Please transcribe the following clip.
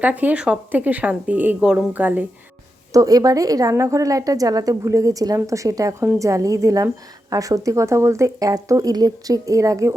খেয়ে সব থেকে শান্তি এই গরমকালে। তো এবারে এই রান্নাঘরের লাইটটা জ্বালাতে ভুলে গেছিলাম, তো সেটা এখন জ্বালিয়ে দিলাম। আর সত্যি কথা বলতে এত ইলেকট্রিক এর আগে।